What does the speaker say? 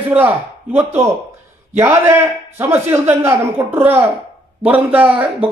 ಇವತ್ತು ಯಾವುದೇ ಸಮಸ್ಯೆ ಇಲ್ದಂಗ ನಮ್ಮ ಕೊಟ್ಟೂರ ಬರೋಂಥ.